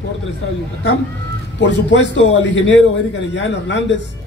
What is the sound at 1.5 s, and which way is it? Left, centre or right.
A man's voice, left.